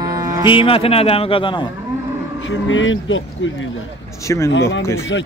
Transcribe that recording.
Qiyməti nədir əmi qadan alın? 2900-ə. 2900.